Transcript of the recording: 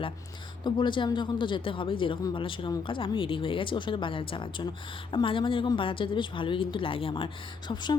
তো বলেছিলাম যখন তো যেতে হবেই, যেরকম বলা সেরকম কাজ। আমি রেডি হয়ে গেছি ওর সাথে বাজার যাওয়ার জন্য। আর মাঝে মাঝে এরকম বাজার যেতে বেশ ভালোই কিন্তু লাগে আমার সবসময়।